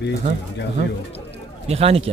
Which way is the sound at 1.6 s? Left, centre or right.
Right.